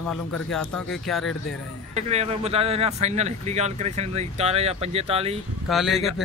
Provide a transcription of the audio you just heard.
मालूम करके आता हूँ कि क्या रेट दे रहे हैं। हिकिड़े ॿुधायो फाइनल हिकिड़ी ॻाल्हि करे छॾींदो, कारे जा 45। काले के।